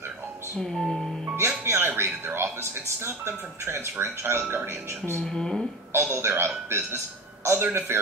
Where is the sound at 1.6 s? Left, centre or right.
Right.